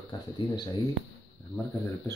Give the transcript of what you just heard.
Calcetines ahí, las marcas del peso.